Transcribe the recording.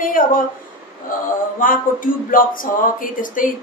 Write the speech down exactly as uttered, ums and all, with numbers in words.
अब उहाँको tube block छ केही त्यस्तै।